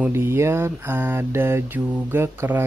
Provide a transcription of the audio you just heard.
Kemudian ada juga